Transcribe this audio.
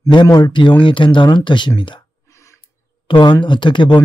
매몰 비용이 된다는 뜻입니다. 또한 어떻게 보면